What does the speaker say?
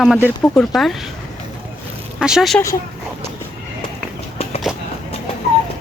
আমাদের পুকুর পাড়। আসো আসো আসো।